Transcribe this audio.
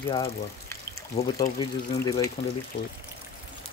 De água. Vou botar o videozinho dele aí quando ele for.